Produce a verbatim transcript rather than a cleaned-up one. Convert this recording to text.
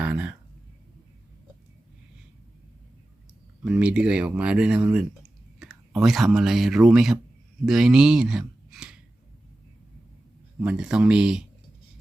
นะ มันมีเดือยออกมาด้วยนะเพื่อนๆ เอาไว้ทำอะไรรู้ไหมครับ เดือยนี้นะครับ มันจะต้องมี